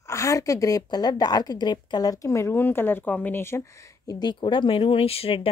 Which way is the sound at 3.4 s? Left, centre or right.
Left.